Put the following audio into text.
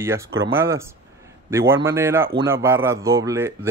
Cromadas. De igual manera, una barra doble de